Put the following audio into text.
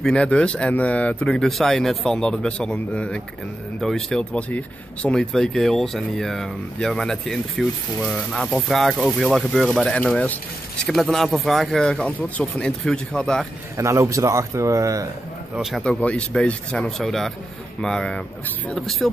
Hier net dus. En toen ik dus zei net van dat het best wel een dode stilte was hier, stonden die twee kerels en die hebben mij net geïnterviewd voor een aantal vragen over heel dat gebeuren bij de NOS. Dus ik heb net een aantal vragen geantwoord, een soort van interviewtje gehad daar. En dan lopen ze daarachter, er waarschijnlijk ook wel iets bezig te zijn of zo daar. Maar er is veel.